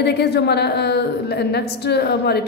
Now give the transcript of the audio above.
देखिए जो हमारा नेक्स्ट हमारी।